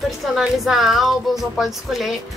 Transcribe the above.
Personalizar álbuns ou pode escolher.